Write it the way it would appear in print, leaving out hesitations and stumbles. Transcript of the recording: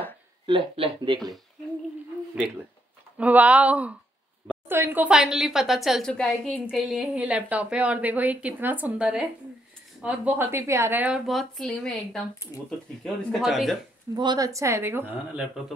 ले ले देख ले, देख ले। वाह, तो इनको फाइनली पता चल चुका है कि इनके लिए ही लैपटॉप है। और देखो ये कितना सुंदर है और बहुत ही प्यारा है और बहुत स्लिम है एकदम। वो तो ठीक है। और इसका चार्जर बहुत अच्छा है देखो। हाँ ना, लैपटॉप तो।